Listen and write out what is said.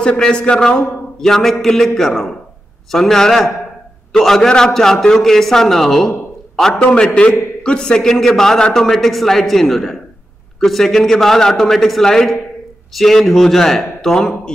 से प्रेस कर रहा हूं या मैं क्लिक कर रहा हूं, समझ में आ रहा है? तो अगर आप चाहते हो कि ऐसा ना हो, ऑटोमेटिक कुछ सेकंड के बाद automatic slide change हो जाए, कुछ सेकंड के बाद automatic slide change हो जाए, तो हम